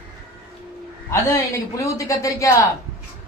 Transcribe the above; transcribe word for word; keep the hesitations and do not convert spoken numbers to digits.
அதான் இன்னைக்கு புளி ஊத்தி கத்திரிக்காய்.